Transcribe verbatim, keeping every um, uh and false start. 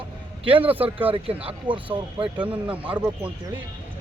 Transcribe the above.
ಕೇಂದ್ರ ಸರ್ಕಾರಕ್ಕೆ ನಾಲ್ಕೂವರೆ ಸಾವಿರ ರೂಪಾಯಿ ಟನ್ನನ್ನು ಮಾಡಬೇಕು ಅಂತೇಳಿ.